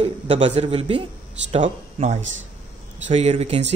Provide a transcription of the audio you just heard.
The buzzer will be stop noise. So here we can see.